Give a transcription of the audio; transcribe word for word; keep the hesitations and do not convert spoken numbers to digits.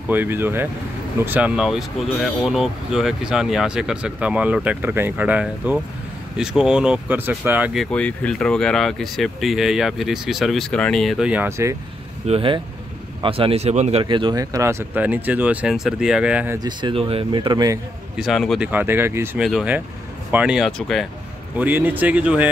कोई भी जो है नुकसान ना हो। इसको जो है ऑन ऑफ जो है किसान यहाँ से कर सकता है। मान लो ट्रैक्टर कहीं खड़ा है तो इसको ऑन ऑफ कर सकता है। आगे कोई फिल्टर वगैरह की सेफ्टी है या फिर इसकी सर्विस करानी है तो यहाँ से जो है आसानी से बंद करके जो है करा सकता है। नीचे जो है सेंसर दिया गया है जिससे जो है मीटर में किसान को दिखा देगा कि इसमें जो है पानी आ चुका है। और ये नीचे की जो है।